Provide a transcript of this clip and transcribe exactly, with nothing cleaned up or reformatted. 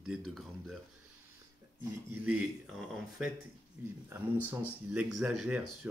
Idée de grandeur. Il, il est, en, en fait, il, à mon sens, il exagère sur